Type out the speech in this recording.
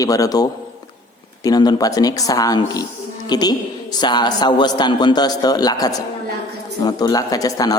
बरं तो 3 आणि 2 5 आणि 1 6 अंकी. किती? 6. सहावं स्थान कोणतं असतं? लाखाचं. मग तो लाखाच्या स्थानावर.